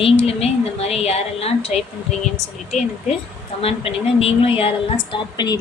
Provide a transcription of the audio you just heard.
நீங்களுமே இந்த மாதிரி யாரெல்லாம் ட்ரை பண்ணுறீங்கன்னு சொல்லிட்டு எனக்கு கமெண்ட் பண்ணுங்கள். நீங்களும் யாரெல்லாம் ஸ்டார்ட் பண்ணி.